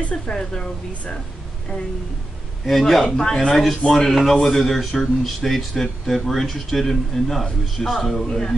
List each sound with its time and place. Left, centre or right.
0.1 s a woman's voice: centre
2.6 s a man's voice: centre